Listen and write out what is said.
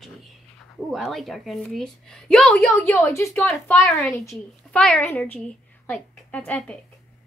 Ooh, I like dark energies. Yo, yo, yo, I just got a fire energy. Fire energy. Like, that's epic.